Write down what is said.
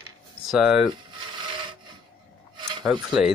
So hopefully